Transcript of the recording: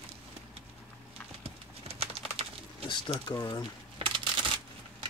It's stuck on.